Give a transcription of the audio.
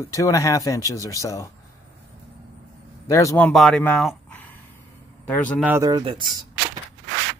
2.5 inches or so. There's one body mount. There's another that's